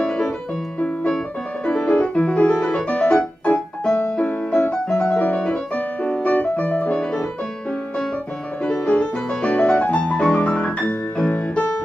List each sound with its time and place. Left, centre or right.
0.0 s keyboard: centre
0.7 s music: centre
5.1 s piano: left
8.6 s music: centre
10.5 s piano: centre
10.9 s music: left